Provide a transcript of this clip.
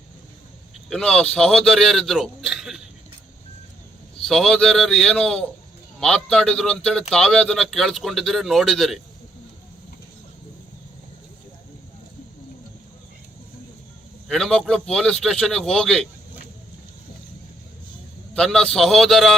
ಇನ್ನು ಸಹೋದರಿಯರಿದ್ದರು. ಸಹೋದರರು ಏನು ಮಾತನಾಡಿದ್ರು ಅಂತೇಳಿ ತಾವೇ ಅದನ್ನು ಕೇಳಿಸ್ಕೊಂಡಿದ್ದೀರಿ, ನೋಡಿದಿರಿ. ಹೆಣ್ಮಕ್ಳು ಪೊಲೀಸ್ ಸ್ಟೇಷನ್ಗೆ ಹೋಗಿ ತನ್ನ ಸಹೋದರ.